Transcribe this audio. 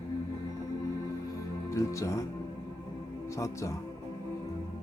1자, 4자.